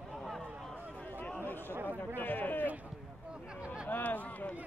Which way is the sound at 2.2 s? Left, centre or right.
Left.